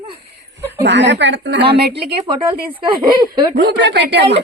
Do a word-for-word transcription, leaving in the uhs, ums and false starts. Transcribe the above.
బాగా పెడుతున్నారు. మా మెట్లకి ఫోటోలు తీసుకొని గ్రూప్ లో పెట్టాము.